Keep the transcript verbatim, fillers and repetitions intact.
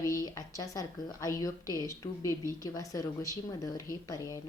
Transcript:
आजच्यासारखं I V F test, tube baby किंवा surrogacy mother हे पर्याय.